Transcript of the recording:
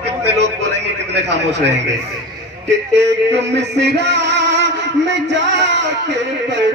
कितने लोग बोलेंगे, कितने खामोश रहेंगे कि एक मिसरा में जाके।